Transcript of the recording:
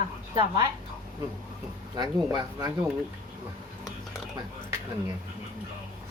จับไว้ ล้างจมูกมาล้างจมูกลูกมา มานั่นไง